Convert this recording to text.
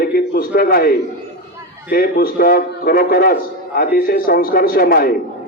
लिखित पुस्तक आहे. ते पुस्तक खरोखरच अतिशय संस्कारक्षम आहे.